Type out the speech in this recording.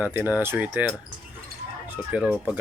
Natin na sweater. So pero pag